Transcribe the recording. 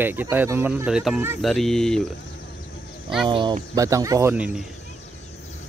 Kayak kita ya teman-teman, dari batang pohon ini.